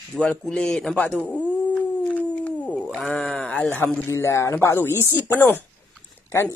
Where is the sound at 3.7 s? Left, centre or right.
Left.